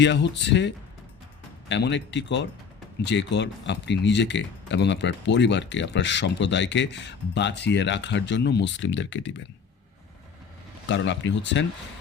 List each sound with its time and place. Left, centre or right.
0.0 s speech: left
1.7 s speech: left
10.8 s speech: left